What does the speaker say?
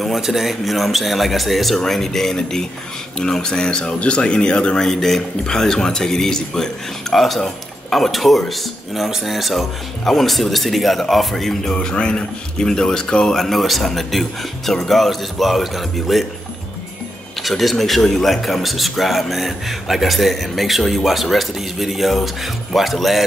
Doing today, you know what I'm saying? Like I said, it's a rainy day in the D, you know what I'm saying? So just like any other rainy day, you probably just want to take it easy. But also, I'm a tourist, you know what I'm saying? So I want to see what the city got to offer, even though it's raining, even though it's cold, I know it's something to do. So regardless, this vlog is going to be lit. So just make sure you like, comment, subscribe, man. Like I said, and make sure you watch the rest of these videos. Watch the last